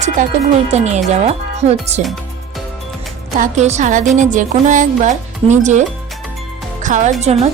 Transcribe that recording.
তাকে ঘুরতে নিয়ে যাওয়া হচ্ছে। তাকে সারাদিনে যে কোনো একবার নিজে খাওয়ার জন্য।